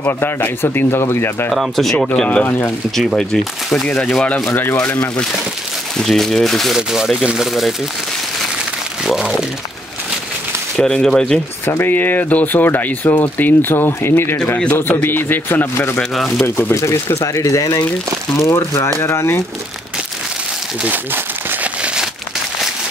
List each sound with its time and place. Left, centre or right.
0.0 s speech: left
1.5 s speech: centre
2.2 s speech: left
3.0 s speech: centre
4.5 s speech: left
5.9 s speech: centre
9.0 s speech: centre
10.8 s speech: centre
11.8 s speech: left
16.0 s speech: centre
16.4 s speech: left
20.8 s crumpling: right